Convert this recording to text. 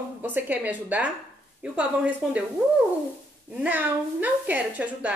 Você quer me ajudar? E o pavão respondeu: não, não quero te ajudar.